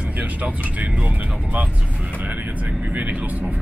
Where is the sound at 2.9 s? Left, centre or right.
Right.